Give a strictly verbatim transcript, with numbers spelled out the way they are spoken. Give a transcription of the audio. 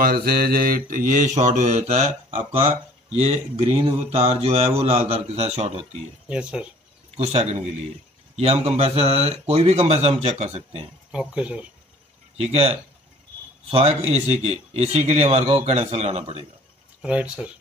हमारे से ये ये शॉर्ट हो जाता है आपका, ये ग्रीन तार जो है वो लाल तार के साथ शॉर्ट होती है। Yes sir. कुछ सेकंड के लिए। ये हम कंप्रेसर, कोई भी कंप्रेसर हम चेक कर सकते हैं। Okay sir. ठीक है, सिवाय एसी के, एसी के लिए हमारे को कंडेंसर लगाना पड़ेगा। Right sir.